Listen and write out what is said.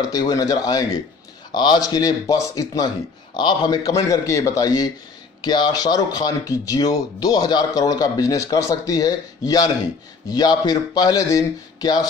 करते हुए नजर आएंगे। आज के लिए बस इतना ही। आप हमें कमेंट करके ये बताइए, क्या शाहरुख खान की जीरो 2000 करोड़ का बिजनेस कर सकती है या नहीं, या फिर पहले दिन क्या।